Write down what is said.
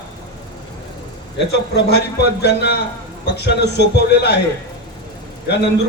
याचं प्रभारीपद ज्यांना पक्षानं सोपवलेलं आहे, या नंदुरबार.